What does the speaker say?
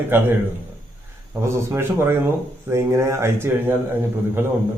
കഥ എഴുതുന്നത്. അപ്പോൾ സുസ്മേഷ് പറയുന്നു, ഇങ്ങനെ അയച്ചു കഴിഞ്ഞാൽ അതിന് പ്രതിഫലമുണ്ട്.